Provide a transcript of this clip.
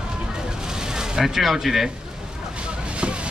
来，最后一个。